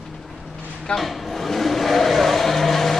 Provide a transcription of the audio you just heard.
Come.